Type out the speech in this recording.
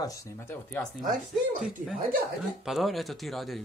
Ja ću snimat, evo ti ja snimam. Ajde, snimaj ti, ajde, ajde. Pa dobro, eto ti radi.